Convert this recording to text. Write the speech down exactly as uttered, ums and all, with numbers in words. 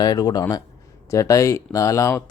കൂടാണ്. ചേട്ടായി നാലാമത്തെ.